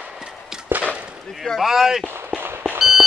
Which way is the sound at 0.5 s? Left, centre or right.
Centre.